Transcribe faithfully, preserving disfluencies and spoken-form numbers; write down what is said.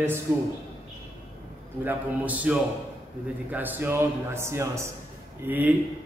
UNESCO pour la promotion de l'éducation, de la science et.